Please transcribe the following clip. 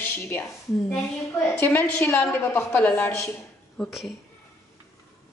شي بیا. Then you put چې melt شي، لاندې به پخپله لاړ شي. Okay.